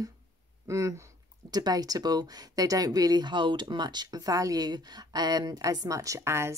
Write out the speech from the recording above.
Debatable. They don't really hold much value as much as